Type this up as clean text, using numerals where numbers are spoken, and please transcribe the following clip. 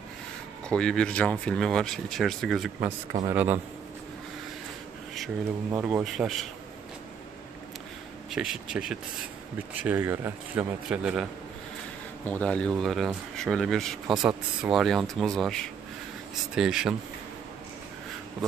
Koyu bir cam filmi var. İçerisi gözükmez kameradan. Şöyle bunlar Golf'ler. Çeşit çeşit bütçeye göre, kilometreleri, model yılları. Şöyle bir Passat varyantımız var. Station. Bu da